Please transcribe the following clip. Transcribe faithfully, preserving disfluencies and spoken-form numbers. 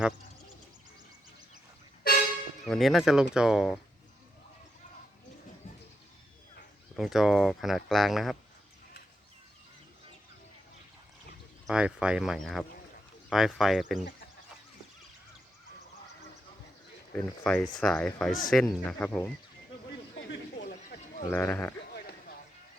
ครับ วันนี้น่าจะลงจอ ลงจอขนาดกลางนะครับ ป้ายไฟใหม่นะครับ ป้ายไฟเป็น เป็นไฟสายไฟเส้นนะครับผม แล้วนะฮะ